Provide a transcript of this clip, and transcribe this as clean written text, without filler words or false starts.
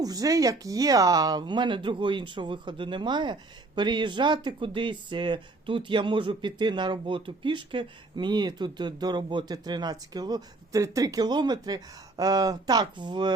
Вже як є, а в мене другого іншого виходу немає. Переїжджати кудись. Тут я можу піти на роботу пішки. Мені тут до роботи 13 3 кілометри. Так, в